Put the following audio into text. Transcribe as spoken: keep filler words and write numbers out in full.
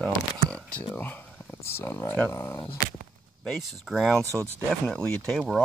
So can't tell. That's sunrise. Base is ground, so it's definitely a table rock.